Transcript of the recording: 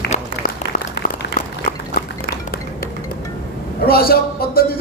आणि अशा पद्धतीने.